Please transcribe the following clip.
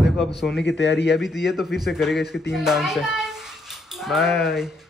देखो अब सोने की तैयारी है अभी, तो ये तो फिर से करेगा, इसके 3 डांस है। बाय।